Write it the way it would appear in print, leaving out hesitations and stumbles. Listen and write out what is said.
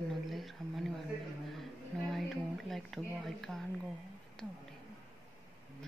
వదిలేసి రమ్మని వాళ్ళు. No, I don't like to go. I can't go without him.